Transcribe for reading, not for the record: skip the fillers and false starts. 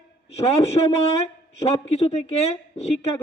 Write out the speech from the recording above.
সব সময় সব কিছু থেকে শিক্ষা।